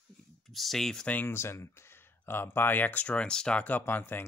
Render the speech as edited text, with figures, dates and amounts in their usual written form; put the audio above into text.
save things and buy extra and stock up on things.